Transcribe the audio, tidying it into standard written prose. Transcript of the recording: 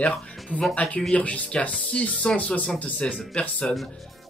Pouvant accueillir jusqu'à 676 personnes.